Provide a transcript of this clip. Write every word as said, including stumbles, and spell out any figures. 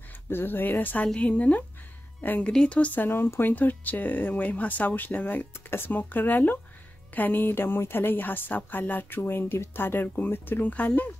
ብዙ ሰው ይረሳል። ይሄንንም እንግዲህ የተወሰነውን point ኦች ወይም ሀሳቦች ለመጥቀስ ሞክሬያለሁ። ከኔ ደግሞ የተለየ ሀሳብ ካላችሁ ወይ እንዲህ ብታደርጉ የምትሉን ካለ።